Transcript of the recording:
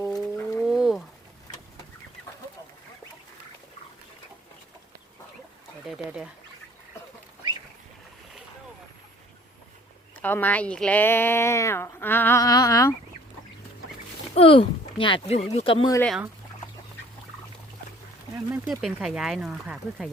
เดี๋ยวเดี๋ยวเดี๋ยว เอามาอีกแล้ว เอาเอาเอาเอา เออหยาดอยู่กับมือเลยเอา มันคือเป็นขยายเนาะค่ะเพื่อขยาย